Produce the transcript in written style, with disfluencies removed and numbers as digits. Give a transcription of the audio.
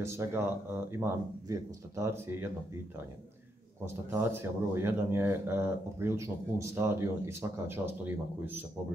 Svega imam dvije konstatacije i jedno pitanje. Konstatacija broj 1 je poprilično pun stadion i svaka čast onima koji su se pobrinuli.